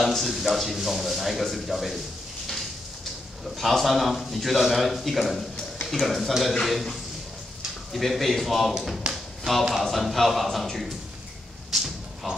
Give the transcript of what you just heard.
是比较轻松的，哪一个是比较累的？爬山啊，你觉得呢？一个人站在这边，一边背刷我，他要爬山，他要爬上去，好。